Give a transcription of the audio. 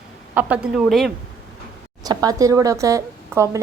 അപ്പത്തിന്റെ കൂടെയും ചപ്പാത്തിയുടെ കൂടെയൊക്കെ.